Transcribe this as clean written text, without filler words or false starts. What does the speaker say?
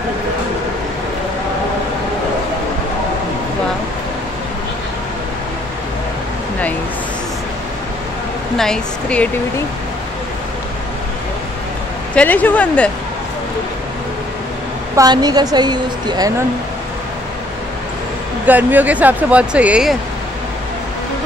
वाह, nice nice creativity. चले शुभ अंदर। पानी का सही यूज़ किया है इन्होंने, गर्मियों के हिसाब से बहुत सही है ये।